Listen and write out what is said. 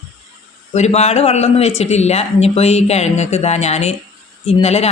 ഒരുപാട് വെള്ളമൊന്നും വെച്ചിട്ടില്ല. ഇനിയിപ്പോൾ ഈ കിഴങ്ങക്ക് ഇതാ ഞാൻ ഇന്നലെ.